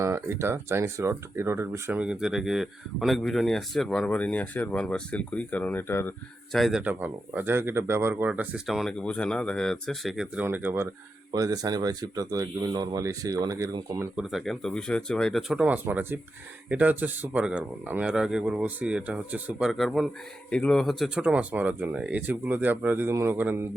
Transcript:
এটা Chinese rod. এই রডের বিষয়ে আমি কিন্তু এর আগে অনেক ভিডিও নিয়ে আসছি আর বারবারই নিয়ে আসি আর বারবার সেল করি, কারণ এটার চাহিদাটা ভালো। আর যাই হোক, এটা ব্যবহার করাটা সিস্টেম অনেকে বোঝে না দেখা যাচ্ছে, সেক্ষেত্রে অনেকে আবার বলে যে সানি ভাই ছিপটা তো একদমই নর্মালি, সেই অনেকে এরকম কমেন্ট করে থাকেন। তো বিষয় হচ্ছে ভাই, এটা ছোটো মাছ মারা ছিপ, এটা হচ্ছে সুপার কার্বন। আমি আরও আগে একবার বলছি, এটা হচ্ছে সুপার কার্বন। এগুলো হচ্ছে ছোটো মাছ মারার জন্য। এই ছিপগুলো দিয়ে আপনারা যদি মনে করেন